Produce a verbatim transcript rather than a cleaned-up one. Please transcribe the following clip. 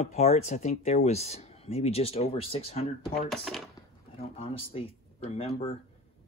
Parts, I think there was maybe just over six hundred parts. I don't honestly remember.